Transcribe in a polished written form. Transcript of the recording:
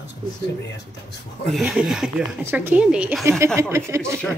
Somebody asked what that was for. Yeah. It's for candy. Sure.